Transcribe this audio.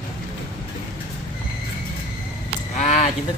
À, chính thức.